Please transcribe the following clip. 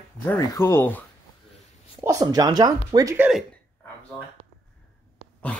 Very cool. Awesome, John John. Where'd you get it? Amazon. Oh,